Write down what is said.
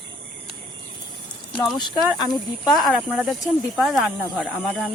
নমস্কার, আমি দীপা আর আপনারা দেখছেন দীপার রান্নাঘর। আমার রান্না।